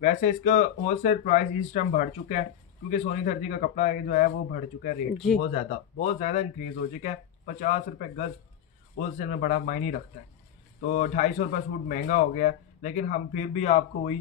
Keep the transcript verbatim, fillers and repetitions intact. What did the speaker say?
वैसे इसका wholesale price इस टाइम बढ़ चुका है, क्योंकि सोनी धरती का कपड़ा जो है वो बढ़ चुका है रेट बहुत ज़्यादा, बहुत ज़्यादा इंक्रीज हो चुका है। पचास रुपये गज होलसेल में बड़ा मायने रखता है, तो ढाई सौ रुपये सूट महंगा हो गया, लेकिन हम फिर भी आपको वही।